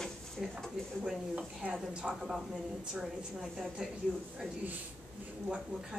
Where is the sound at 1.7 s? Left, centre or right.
Right.